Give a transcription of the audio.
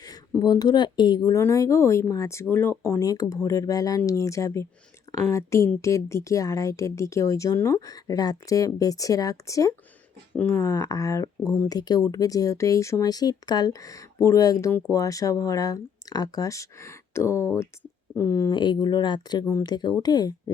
বন্ধুরা, এইগুলো নয় গো, ওই মাছগুলো অনেক ভোরের বেলা নিয়ে যাবে, 3টের দিকে 2:30টের দিকে, ওই জন্য রাত্রে বেছে রাখছে। আর ঘুম থেকে উঠবে, যেহেতু এই সময় শীতকাল, পুরো একদম কুয়াশা ভরা আকাশ, তো এইগুলো রাত্রে ঘুম থেকে উঠে।